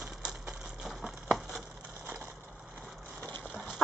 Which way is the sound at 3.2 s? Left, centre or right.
Left.